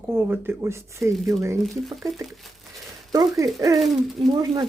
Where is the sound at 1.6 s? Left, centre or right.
Centre.